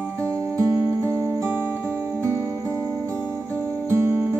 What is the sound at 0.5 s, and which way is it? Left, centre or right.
Music, right.